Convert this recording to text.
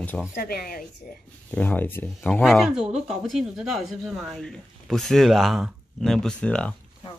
这边还有一只。这边还有一只，赶快啊！这样子我都搞不清楚这到底是不是蚂蚁。不是啦，那不是啦。好。